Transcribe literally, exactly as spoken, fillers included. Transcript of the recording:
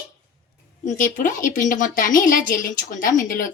ఇంక ఇప్పుడు ఈ పిండి మొత్తాన్ని ఇలా జల్లించుకుందాం ఇందులో.